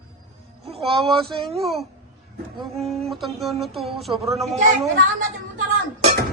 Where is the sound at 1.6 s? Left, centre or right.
Centre.